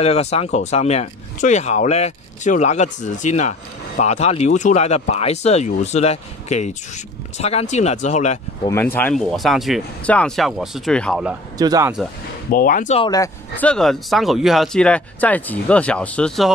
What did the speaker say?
这个伤口上面，最好呢就拿个纸巾啊，把它流出来的白色乳汁呢给擦干净了之后呢，我们才抹上去，这样效果是最好的。就这样子，抹完之后呢，这个伤口愈合剂呢，在几个小时之后。